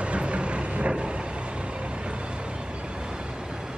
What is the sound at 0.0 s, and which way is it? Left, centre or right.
Vehicle, right.